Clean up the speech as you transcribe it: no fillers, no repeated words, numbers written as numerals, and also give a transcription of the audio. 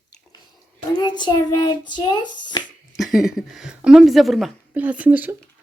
Bunu çevireceğiz. Aman bize vurma. Biraz şu.